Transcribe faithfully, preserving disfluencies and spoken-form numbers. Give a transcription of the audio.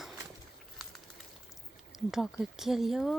Cho cái kia đi.